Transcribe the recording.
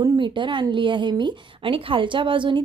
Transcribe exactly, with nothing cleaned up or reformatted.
Metre आणली आहे मी आणि खालच्या बाजूनी.